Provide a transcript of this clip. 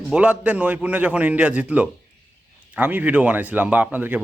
বোলারদের নৈপুণ্যে যখন ইন্ডিয়া জিতলো, আমি ভিডিও বানাইছিলাম বা আপনাদেরকে।